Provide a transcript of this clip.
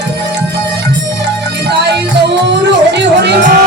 Nitai Gour Hari Hari.